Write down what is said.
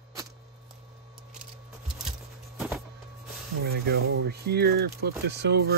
I'm gonna go over here, flip this over.